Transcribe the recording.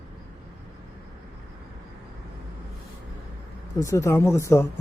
벌써 다 먹었어.